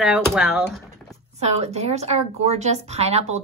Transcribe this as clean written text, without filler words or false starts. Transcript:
Out well. So there's our gorgeous pineapple